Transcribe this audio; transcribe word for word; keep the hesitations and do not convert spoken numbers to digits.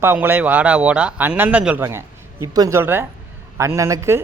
உங்களை வாடா ஓடா அண்ணன் தான் சொல்கிறேங்க. இப்போ சொல்கிறேன், அண்ணனுக்கு.